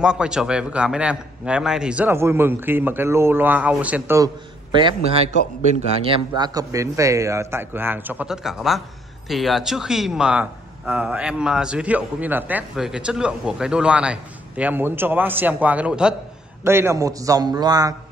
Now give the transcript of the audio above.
Bác quay trở về với cửa hàng bên em. Ngày hôm nay thì rất là vui mừng khi mà cái lô loa Audio Center PF12 cộng bên cửa hàng em đã cập bến về tại cửa hàng cho tất cả các bác. Thì trước khi mà em giới thiệu cũng như là test về cái chất lượng của cái đôi loa này thì em muốn cho các bác xem qua cái nội thất. Đây là một dòng loa.